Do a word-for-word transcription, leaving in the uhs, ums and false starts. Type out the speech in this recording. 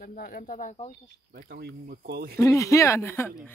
Já me está a dar cólicas? Vai estar ali uma cólica. Yeah, não.